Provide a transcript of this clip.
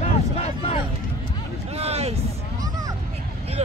Nice.